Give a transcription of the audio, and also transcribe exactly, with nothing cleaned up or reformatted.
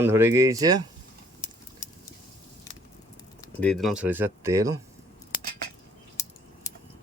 ধরে গিয়েছে, দিয়ে দিলাম সরিষার তেল।